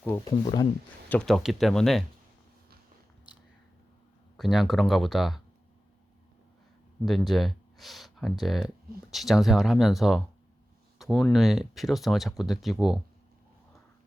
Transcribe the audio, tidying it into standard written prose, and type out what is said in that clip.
공부를 한 적도 없기 때문에 그냥 그런가 보다. 근데 이제 직장 생활 하면서 돈의 필요성을 자꾸 느끼고.